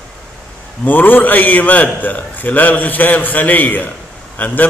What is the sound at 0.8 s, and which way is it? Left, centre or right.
A man's voice, left.